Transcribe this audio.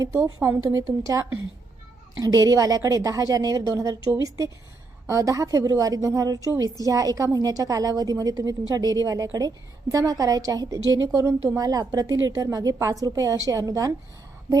तो फॉर्म तुम्ही तुमच्या डेअरीवाल्याकडे 10 जानेवारी 2024 ते 10 फेब्रुवारी 2024 ह्या एका महिन्याच्या कालावधीमध्ये तुम्ही तुमच्या डेअरीवाल्याकडे जमा करायचे आहेत, जेणेकरून तुम्हाला प्रति लिटर मागे 5 रुपये असे अनुदान.